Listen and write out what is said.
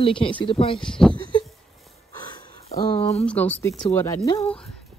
Really can't see the price. I'm just gonna stick to what I know.